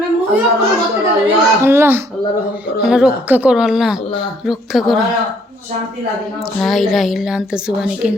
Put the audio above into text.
আল্লাহ। আল্লাহ রহম করো। আল্লাহ রক্ষা করো, আল্লাহ রক্ষা করো। আমার শান্তি লাগে না। লা ইলাহা ইল্লা আনতা সুবহানাকা।